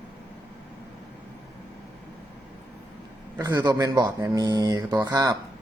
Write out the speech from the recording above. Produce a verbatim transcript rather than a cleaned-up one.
ก็คือตัวเมนบอร์ดเนี่ยมีตัวคาบ